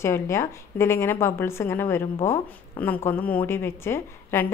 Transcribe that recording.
ആവശ്യമില്ല. ഇതിലിങ്ങനെ ബബിൾസ് ഇങ്ങനെ വരുമ്പോൾ നമുക്കൊന്ന് മൂടി വെച്ച് 2